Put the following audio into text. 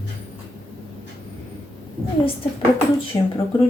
І ось так прокручуємо, прокручуємо.